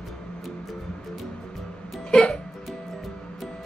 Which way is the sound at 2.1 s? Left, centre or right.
Left.